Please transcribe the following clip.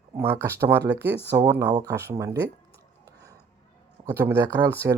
మా కస్టమర్లకి సువర్ణ అవకాశం అండి. ఒక 9 ఎకరాలు సేల్.